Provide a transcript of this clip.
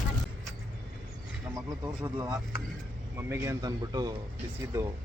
ನಮ್ಮ ಮಗಳು ತೋರಿಸಿದ್ಲವ ಮಮ್ಮಿಗೆ ಅಂತ ಅಂದ್ಬಿಟ್ಟು ಬಿಸಿದು.